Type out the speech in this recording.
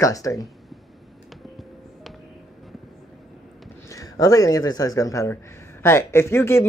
Disgusting. I was like an size gunpowder. Hey, if you give